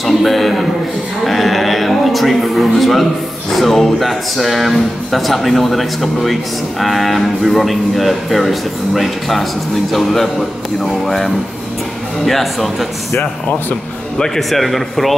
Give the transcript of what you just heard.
Sunbed and a treatment room as well. So that's happening now in the next couple of weeks, and we're running various different range of classes and things out of that. But you know, yeah, so that's yeah, awesome. Like I said, I'm going to put all